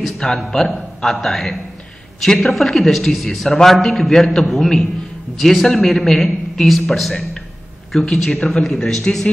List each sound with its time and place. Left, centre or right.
0.0 s a sound: centre
0.5 s a man's voice: centre
8.0 s a man's voice: centre